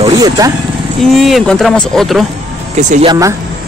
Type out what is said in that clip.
Glorieta y encontramos otro que se llama